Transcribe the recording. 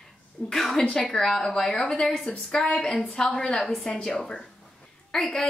Go and check her out, and while you're over there, subscribe and tell her that we sent you over. Alright guys.